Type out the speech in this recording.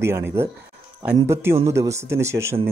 ാണിത്. 51 ദിവസത്തിന് ശേഷം.